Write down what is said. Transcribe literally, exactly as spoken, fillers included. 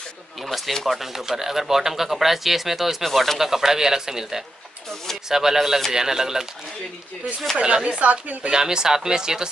ये muslin cotton के ऊपर। अगर बॉटम का कपड़ा चाहिए इसमें तो इसमें बॉटम का कपड़ा भी अलग से मिलता है। सब अलग अलग डिजाइन, अलग अलग। तो इसमें पजामी साथ मिलती है? पजामी साथ में चाहिए तो।